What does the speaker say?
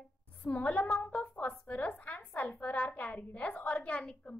Small amount of phosphorus and sulphur are carried as organic.